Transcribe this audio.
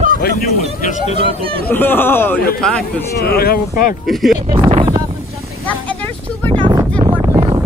I knew it. Я сказал только что. Oh, you're packed. It's true. I have a pack. There's two more dolphins jumping. Yep, and there's two more dolphins and one whale.